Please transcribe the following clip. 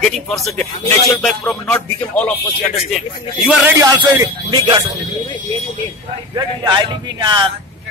Getting for natural back problem not become all of us, you understand? You are ready also migrant. Where do you live? I live in.